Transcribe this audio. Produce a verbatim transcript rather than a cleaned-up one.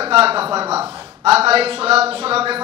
सरकार का फरमान। आका अलैहिस्सलातु वस्सलाम ने।